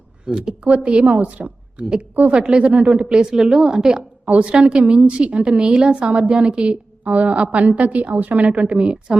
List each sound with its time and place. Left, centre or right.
0.3 s a woman's voice: right
2.3 s speech: right
3.2 s a woman's voice: centre
4.3 s a woman's voice: right